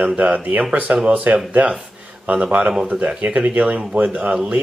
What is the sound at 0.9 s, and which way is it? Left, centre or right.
Speech, right.